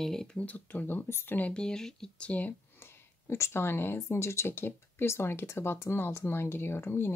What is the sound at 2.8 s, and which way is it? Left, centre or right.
Speech, left.